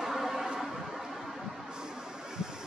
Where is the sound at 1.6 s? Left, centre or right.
Centre.